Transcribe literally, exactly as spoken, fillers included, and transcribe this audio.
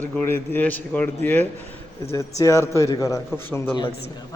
গুঁড়ি দিয়ে, শিকড় দিয়ে এই যে চেয়ার তৈরি করা, খুব সুন্দর লাগছে।